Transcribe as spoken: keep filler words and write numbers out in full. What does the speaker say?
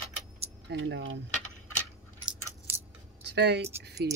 En dan twee, vier.